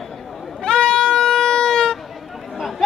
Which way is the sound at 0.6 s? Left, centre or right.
Centre.